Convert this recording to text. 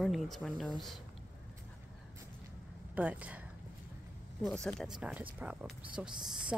Needs windows. But Will said that's not his problem. So.